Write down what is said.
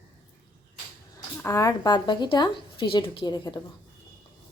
আর বাদ বাকিটা ফ্রিজে ঢুকিয়ে রেখে দেবো।